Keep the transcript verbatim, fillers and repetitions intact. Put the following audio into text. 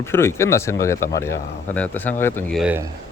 필요 있겠나 생각했단 말이야. 근데 내가 그때 생각했던 게.